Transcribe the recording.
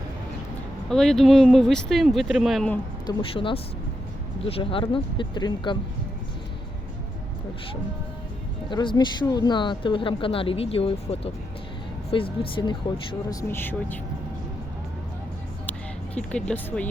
Але я думаю, ми вистоїмо, витримаємо, тому що у нас дуже гарна підтримка. Так що розміщу на телеграм-каналі відео і фото. В Фейсбуці не хочу розміщувати. Тільки для своїх.